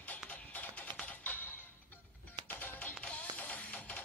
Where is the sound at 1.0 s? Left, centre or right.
Left.